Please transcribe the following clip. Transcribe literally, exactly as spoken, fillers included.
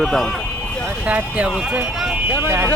দাম? ষাট টাকা বলছে।